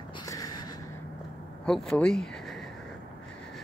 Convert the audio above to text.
Hopefully.